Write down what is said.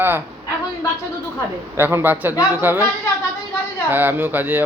এখন বাচ্চা দুধ খাবে। এখন বাচ্চা দুধ খাবে। হ্যাঁ, আমিও কাজে।